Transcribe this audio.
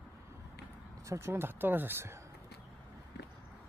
철쭉은 다 떨어졌어요.